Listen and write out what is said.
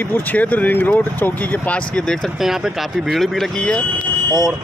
क्षेत्र ring road चौकी के पास ये देख सकते हैं, यहाँ पे काफ़ी भीड़ भी लगी है और।